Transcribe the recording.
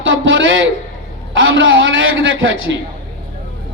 মাতব্বরি আমরা অনেক দেখেছি।